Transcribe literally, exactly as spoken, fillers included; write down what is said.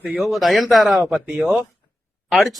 பத்தியோ நயன்தாராவை பத்தியோ அடிச்சு.